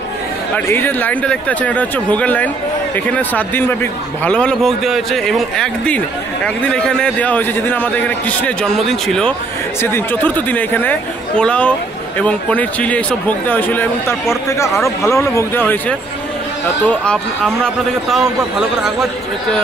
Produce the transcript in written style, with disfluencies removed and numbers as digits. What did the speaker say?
আর এই যে লাইনটা দেখতে পাচ্ছেন, এটা হচ্ছে ভোগের লাইন। এখানে 7 দিন ব্যাপী ভালো ভালো ভোগ দেওয়া হয়েছে এবং একদিন এখানে দেওয়া হয়েছে যেদিন আমাদের এখানে কৃষ্ণের জন্মদিন ছিল, সেদিন চতুর্থ দিনে এখানে পোলাও এবং পনির চিলি এইসব ভোগ দেওয়া হয়েছিল এবং তারপর থেকে আরও ভালো ভালো ভোগ দেওয়া হয়েছে। তো আমরা আপনাদেরকে তাও একবার ভালো করে একবার।